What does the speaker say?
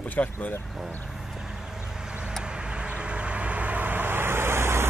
Počkej, až projede. No.